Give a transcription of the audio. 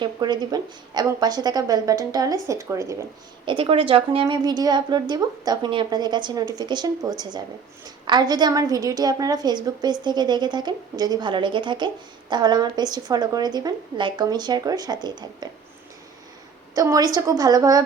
করে দিবেন এবং পাশে থাকা বেল বাটনটা হলে সেট করে দিবেন। এতে করে যখনই আমি ভিডিও আপলোড দিব তখনই আপনাদের কাছে নোটিফিকেশান পৌঁছে যাবে। আর যদি আমার ভিডিওটি আপনারা ফেসবুক পেজ থেকে দেখে থাকেন, যদি ভালো লেগে থাকে তাহলে আমার পেজটি ফলো করে দিবেন, like comment share করে সাথেই থাকবেন। তো মরিচটা খুব ভালোভাবে